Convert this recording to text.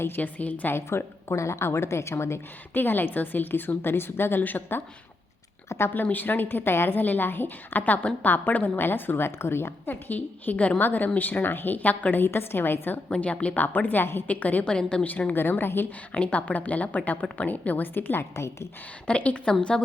असेल, जायफळ कोणाला आवडतं याच्यामध्ये ते घालायचं असेल किसून तरीसुद्धा घालू शकता. आता आपलं मिश्रण इथे तयार झालेलं आहे. आता आपण पापड बनवायला सुरुवात करूया. त्यासाठी हे गरमागरम मिश्रण आहे, ह्या कढईतच ठेवायचं, म्हणजे आपले पापड जे आहे ते करेपर्यंत मिश्रण गरम राहील आणि पापड आपल्याला पटापटपणे व्यवस्थित लाटता येतील. तर एक चमचा.